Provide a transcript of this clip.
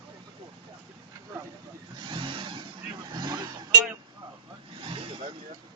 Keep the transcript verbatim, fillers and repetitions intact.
Лівим догори толкаємо.